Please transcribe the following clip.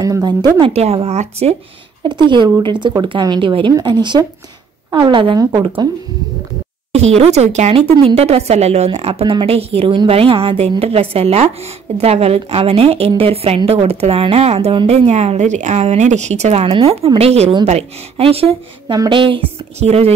എന്നും പറഞ്ഞിട്ട് മറ്റേ ആ വാച്ച് എടുത്ത് ഹീറോയുടെ അടുത്ത് കൊടുക്കാൻ വേണ്ടി വരും. അതിനുശേഷം അവളതങ്ങ് കൊടുക്കും. ഹീറോ ചോദിക്കുകയാണ്, ഇത് നിന്റെ ഡ്രസ്സല്ലല്ലോ എന്ന്. അപ്പം നമ്മുടെ ഹീറോയിൻ പറയും, ആ അതെന്റെ ഡ്രസ്സല്ല, ഇത് അവന് എന്റെ ഒരു ഫ്രണ്ട് കൊടുത്തതാണ്, അതുകൊണ്ട് ഞാൻ അവനെ രക്ഷിച്ചതാണെന്ന് നമ്മുടെ ഹീറോയിൻ പറയും. അതിനുശേഷം നമ്മുടെ ഹീറോ